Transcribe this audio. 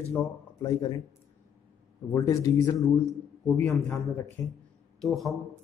Law apply करें, voltage division rule को भी हम ध्यान में रखें, तो हम।